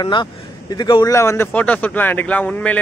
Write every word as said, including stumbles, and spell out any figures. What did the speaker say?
இதுக்கு உள்ள வந்து ஃபோட்டோ ஷூட்லாம் எடுக்கலாம். உண்மையிலே.